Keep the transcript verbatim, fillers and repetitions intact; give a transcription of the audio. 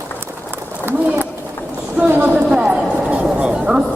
Ми щойно тепер.